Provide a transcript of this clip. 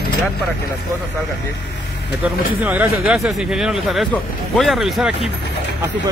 Para que las cosas salgan bien. De acuerdo, muchísimas gracias. Gracias, ingeniero, les agradezco. Voy a revisar aquí a su.